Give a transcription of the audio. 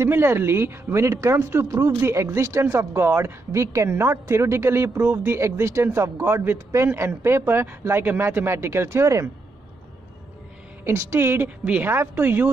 Similarly, when it comes to prove the existence of God, we cannot theoretically prove the existence of God with pen and paper like a mathematical theorem. Instead, we have to use